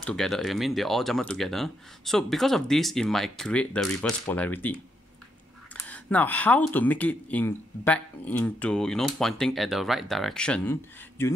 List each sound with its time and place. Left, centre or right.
0.0 s speech: centre
5.9 s speech: centre